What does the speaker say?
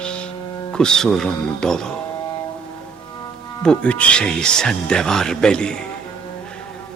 kusurun dolu. Bu üç şey sende var beli.